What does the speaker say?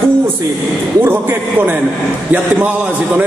6 Urho Kekkonen jätti maalaisliiton.